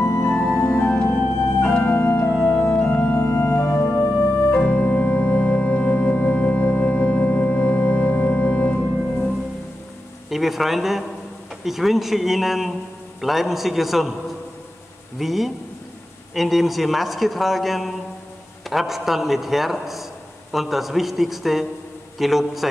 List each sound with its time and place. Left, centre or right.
0.0 s music: left
0.4 s music: left
1.1 s organ: centre
2.3 s music: centre
2.6 s organ: left
10.3 s a man's voice: centre
15.1 s a man's voice: centre